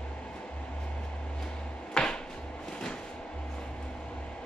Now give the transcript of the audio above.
(no speech)